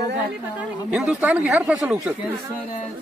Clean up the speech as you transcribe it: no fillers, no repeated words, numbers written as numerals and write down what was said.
हिंदुस्तान की हर फसल उग सकती है।